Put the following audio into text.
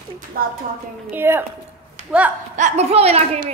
Stop talking. Yep. Well, we're probably not going to be.